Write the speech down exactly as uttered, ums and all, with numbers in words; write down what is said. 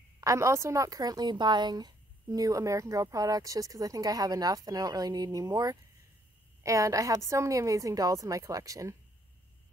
I'm also not currently buying new American Girl products just because I think I have enough and I don't really need any more. And I have so many amazing dolls in my collection.